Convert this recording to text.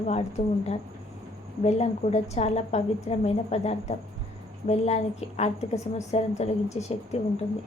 వాడుతూ ఉంటారు. బెల్లం కూడా చాలా పవిత్రమైన పదార్థం. బెల్లానికి ఆర్థిక సమస్యలను తొలగించే శక్తి ఉంటుంది.